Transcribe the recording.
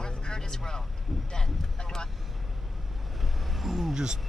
Curtis Road, then Just